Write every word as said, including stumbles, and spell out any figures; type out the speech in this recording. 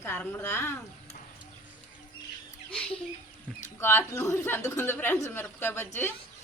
కారం కూడా ఘాటు నూరు అందుకుంది ఫ్రెండ్స్ మిరపకాయ బజ్జి.